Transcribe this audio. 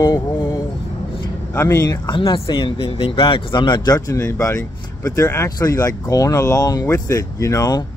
Who, I mean, I'm not saying anything bad because I'm not judging anybody, but they're actually like going along with it, you know?